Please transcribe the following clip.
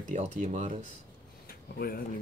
The Alta Yamadas. Oh wait, I haven't.